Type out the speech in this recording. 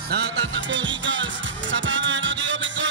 Now tatakbo Eagles. Sabangan on the open court.